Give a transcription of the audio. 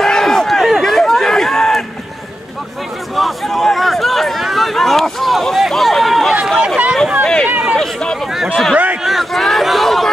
Watch the break!